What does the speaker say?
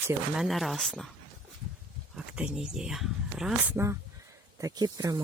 У мене рясна актинідія. Рясна, такі прямо.